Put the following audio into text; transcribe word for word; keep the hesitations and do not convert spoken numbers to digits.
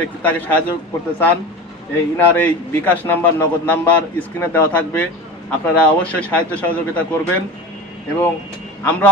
তাকে সাহায্য করতে চান, এই ইনার এই বিকাশ নাম্বার, নগদ নাম্বার স্ক্রিনে দেওয়া থাকবে, আপনারা অবশ্যই সাহায্য সহযোগিতা করবেন। এবং আমরা।